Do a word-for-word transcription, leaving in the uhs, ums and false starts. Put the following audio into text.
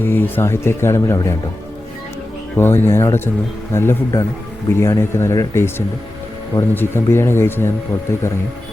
ഈ സാഹിത്യ അക്കാദമിയുടെ അവിടെയാണ് കേട്ടോ. അപ്പോൾ ഞാനവിടെ ചെന്നു, നല്ല ഫുഡാണ്, ബിരിയാണിയൊക്കെ നല്ല ടേസ്റ്റ് ഉണ്ട്. അവിടെ നിന്ന് ചിക്കൻ ബിരിയാണി കഴിച്ച് ഞാൻ പുറത്തേക്ക് ഇറങ്ങി.